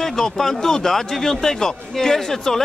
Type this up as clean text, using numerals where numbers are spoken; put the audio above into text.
Pan Duda 9. Pierwsze co.